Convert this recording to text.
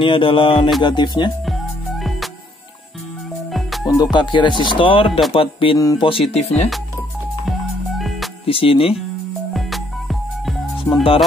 Ini adalah negatifnya. Untuk kaki resistor dapat pin positifnya di sini. Sementara